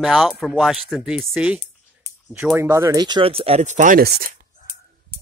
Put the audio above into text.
Out from Washington, D.C., enjoying Mother Nature at its finest.